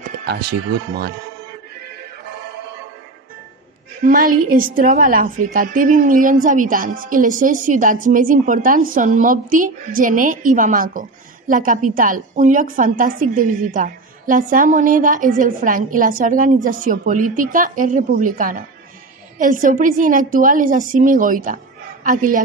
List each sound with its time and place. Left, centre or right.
0.0 s speech: right
4.0 s a woman's voice: right